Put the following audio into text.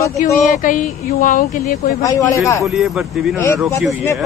रोकी हुई है कई युवाओं के लिए कोई भर्ती? बिल्कुल, ये भर्ती भी इन्होंने रोकी हुई है।